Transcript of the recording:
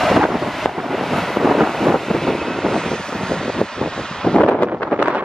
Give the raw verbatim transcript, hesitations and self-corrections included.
(no speech)